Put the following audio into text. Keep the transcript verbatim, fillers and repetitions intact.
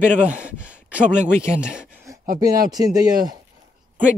Bit of a troubling weekend. I've been out in the uh, Great